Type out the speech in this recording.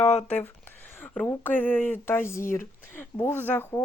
Втратив руки та зір. Був.